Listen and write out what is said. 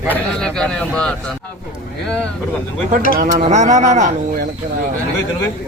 నా, నా, నా, నా, నా, నువ్వు వెనక్కి రా.